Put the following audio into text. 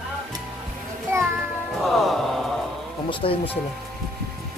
Hello. Kamustahin mo sila?